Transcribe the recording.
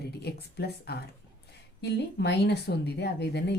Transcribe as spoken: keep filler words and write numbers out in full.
X plus ಆರು. ಇಲ್ಲಿ minus ಒಂದಿದೆ, ಆಗ ಇದನ್ನು.